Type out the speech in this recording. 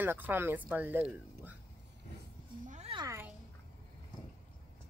In the comments below. Mine.